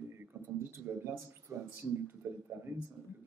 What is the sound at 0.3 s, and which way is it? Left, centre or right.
Speech, right.